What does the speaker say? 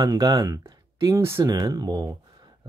조만간 things는 뭐.